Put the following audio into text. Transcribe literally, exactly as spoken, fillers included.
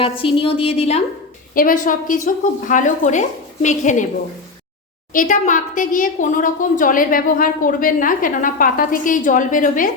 চিনিও দিয়ে দিলাম। এবার সব কিছু খুব ভালো করে মেখে নেব। এটা মাখতে গিয়ে কোনো রকম জলের ব্যবহার করবেন না, কেননা পাতা থেকেই জল বেরোবে।